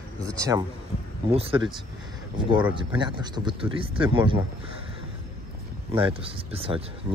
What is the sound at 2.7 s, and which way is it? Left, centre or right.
Speech, centre.